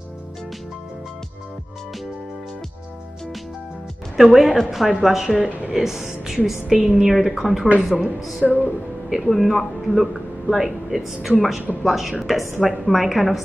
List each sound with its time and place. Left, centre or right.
4.2 s a woman's voice: centre
8.5 s music: left
9.1 s speech: centre